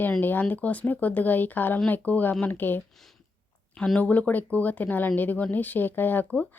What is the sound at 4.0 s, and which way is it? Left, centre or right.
Speech, left.